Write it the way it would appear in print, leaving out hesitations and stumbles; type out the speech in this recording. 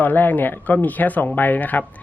ตอนแรกเนี่ยก็มีแค่ 2 ใบนะครับ